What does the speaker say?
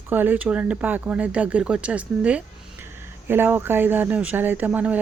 చూడండి, పాకం అనేది దగ్గరికి వచ్చేస్తుంది. ఇలా ఒక 5-6 నిమిషాలు అయితే మనం ఇలా.